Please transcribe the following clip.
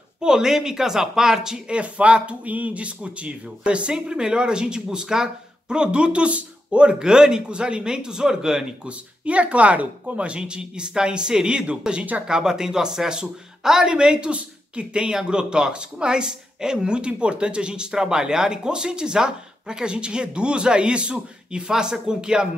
Polêmicas à parte, é fato e indiscutível. É sempre melhor a gente buscar produtos orgânicos, alimentos orgânicos. E é claro, como a gente está inserido, a gente acaba tendo acesso a alimentos que têm agrotóxico, mas é muito importante a gente trabalhar e conscientizar para que a gente reduza isso e faça com que a